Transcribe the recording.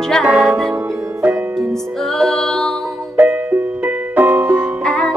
Driving real fucking slow. I